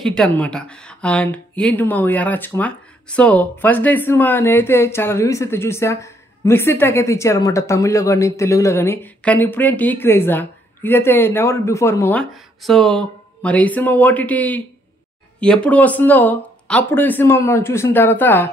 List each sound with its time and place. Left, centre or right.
0.0 s speech: centre